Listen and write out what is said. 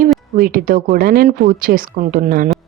వీటితో కూడా నేను పూజ చేసుకుంటున్నాను.